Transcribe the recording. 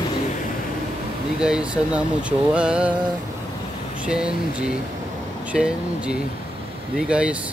네가 있어 너무 좋아. Change, change. 네가 있어.